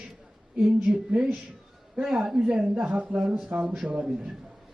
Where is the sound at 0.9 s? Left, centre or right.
Right.